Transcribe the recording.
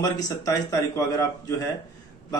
की 27 तारीख को अगर आप जो है।